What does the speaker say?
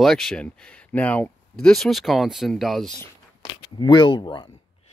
Election. Now, this Wisconsin will run.